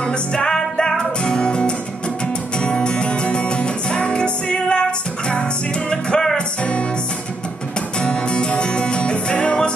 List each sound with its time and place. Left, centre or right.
0.0 s music: left
5.9 s music: left
8.0 s music: left